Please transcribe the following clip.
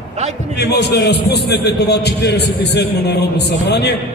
Вие може да разпуснете това 47-мо Народно събрание.